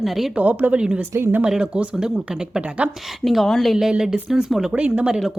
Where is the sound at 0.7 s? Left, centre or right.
Right.